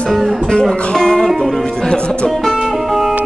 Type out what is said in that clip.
ポカーンって俺を見ててずっと。